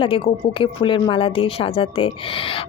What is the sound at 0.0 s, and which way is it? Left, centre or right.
Speech, left.